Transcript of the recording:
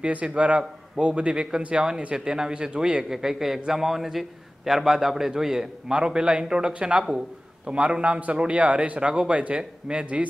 GPSC દ્વારા બહુ બધી વેકન્સી આવવાની છે, તેના વિશે જોઈએ કે કઈ કઈ એક્ઝામ આવવાની છે. ત્યારબાદ આપણે જોઈએ. મારો પહેલાં ઇન્ટ્રોડક્શન આપું તો મારું નામ સલોડિયા હરેશ રાઘવભાઈ છે. મેં જી.